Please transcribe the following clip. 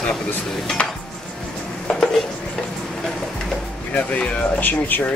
Top of the steak. We have a chimichurri.